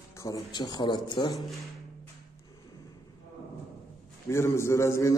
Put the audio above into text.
Qarabcha holatda. Bu yerimizni razmeri.